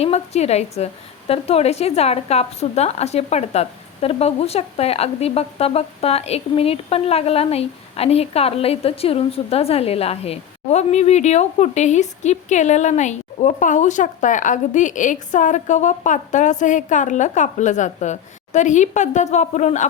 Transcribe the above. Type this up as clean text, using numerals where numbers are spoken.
मग चिरायचं, तर थोडेसे जाड कापसुद्धा असे पडतात. तर बघू शकताय, अगदी बघता बघता एक मिनिट पण लागला नाही आणि हे कारलं इथं चिरूनसुद्धा झालेलं आहे. व मी व्हिडिओ कुठेही स्किप केलेला नाही. व पाहू शकताय, अगदी एकसारखं व पातळ असं हे कारलं कापलं जातं. तर ही पद्धत वापरून.